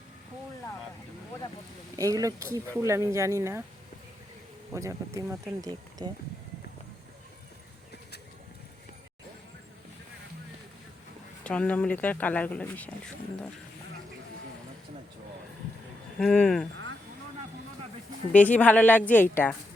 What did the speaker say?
এগুলো কি ফুল আমি জানি না, প্রজাপতির মতন দেখতে। চন্দ্রমল্লিকার কালারগুলো বিশাল সুন্দর। বেশি ভালো লাগছে এইটা।